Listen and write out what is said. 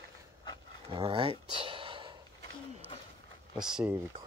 All right. Let's see. We